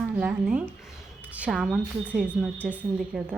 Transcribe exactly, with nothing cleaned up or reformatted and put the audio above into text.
అలానే చామంతుల సీజన్ వచ్చేసింది కదా.